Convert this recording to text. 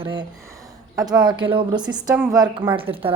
ಅಥವಾ ಕೆಲವೊಬ್ಬರು system work ಮಾಡ್ತಿರ್ತಾರೆ.